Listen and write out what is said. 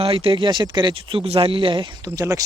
इथे एक या शेतकऱ्याची चूक झालेली आहे, तुमच्या लक्ष.